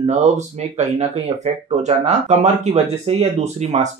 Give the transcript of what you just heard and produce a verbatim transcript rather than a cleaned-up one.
Nerves में कहीं ना कहीं अफेक्ट हो जाना कमर की वजह से या दूसरी मांसपेशियों।